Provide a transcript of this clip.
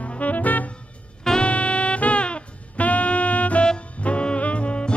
(no speech)